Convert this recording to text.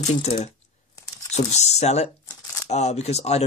To sort of sell it because I don't.